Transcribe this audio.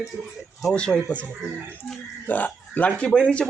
House वाईफच आहे. तर लाडकी बहिणीचे.